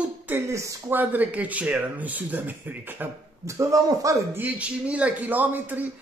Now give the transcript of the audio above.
Tutte le squadre che c'erano in Sud America, dovevamo fare 10.000 chilometri.